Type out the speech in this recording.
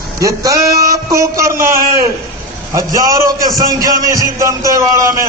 ये तय आपको करना है। हजारों के संख्या में इसी दंतेवाड़ा में।